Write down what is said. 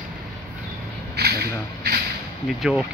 Yan na. Medyo okay.